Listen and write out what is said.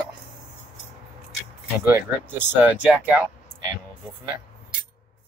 We'll go ahead and rip this jack out, and we'll go from there.